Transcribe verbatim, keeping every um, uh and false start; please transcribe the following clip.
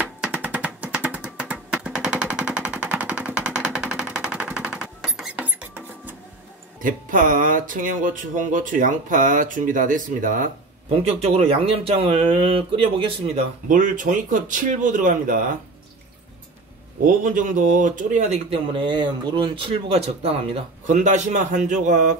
대파, 청양고추, 홍고추, 양파 준비 다 됐습니다. 본격적으로 양념장을 끓여 보겠습니다. 물 종이컵 칠 부 들어갑니다. 오 분 정도 졸여야 되기 때문에 물은 칠 부가 적당합니다. 건다시마 한 조각.